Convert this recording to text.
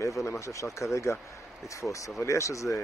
מעבר למה שאפשר כרגע לתפוס. אבל יש איזה.